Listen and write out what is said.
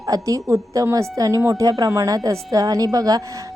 अति उत्तम असतं आणि मोठ्या प्रमाणात असतं. आणि बघा.